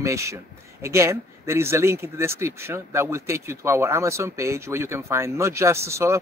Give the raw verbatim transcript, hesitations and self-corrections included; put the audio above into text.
Again, there is a link in the description that will take you to our Amazon page where you can find not just solar